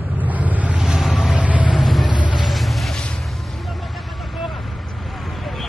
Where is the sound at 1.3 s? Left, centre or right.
Right.